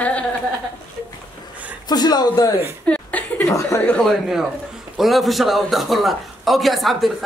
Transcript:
Fashilaa wadaaye. Iga qabaynayo. Wallahi fashilaa wadaa, wallahi. Okay, asxaabta.